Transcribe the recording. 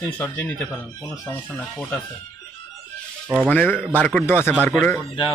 Screenshot দিয়ে নিতে পারেন, কোনো সমস্যা নাই, কোড আছে। ও মানে বারকোড দেওয়া আছে, বারকোড। দেওয়া।